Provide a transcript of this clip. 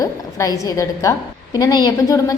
Fry ചെയ്തെടുക്കാം. പിന്നെ നെയ്യപ്പം ചുടുമ്പോൾ